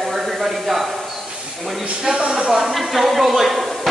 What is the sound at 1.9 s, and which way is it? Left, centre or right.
Speech, right.